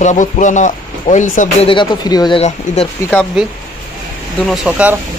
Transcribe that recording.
थोड़ा बहुत पुराना ऑयल सब दे देगा तो फ्री हो जाएगा। इधर पिकअप भी दोनों सकार।